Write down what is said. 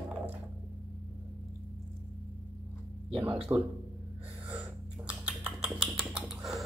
Yan mga kastol.